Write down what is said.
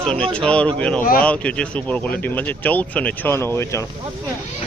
106 રૂપિયાનો ભાવ થયો છે. સુપર ક્વોલિટીમાં છે. 1406નો વેચાણ.